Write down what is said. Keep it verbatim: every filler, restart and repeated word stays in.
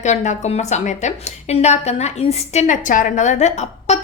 ഉണ്ടാക്കുന്ന സമയത്ത് ഉണ്ടാക്കുന്ന ഇൻസ്റ്റൻറ്റ് അച്ചാറുണ്ട്. അതായത് അപ്പം.